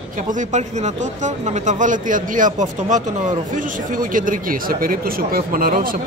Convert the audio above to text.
Και από εδώ υπάρχει δυνατότητα να μεταβάλλεται η αντλία από αυτομάτων αναρροφήσεως σε φυγοκεντρική, σε περίπτωση που έχουμε αναρρόφηση.